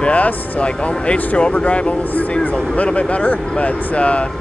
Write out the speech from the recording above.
Best. Like H2 Overdrive almost seems a little bit better, but.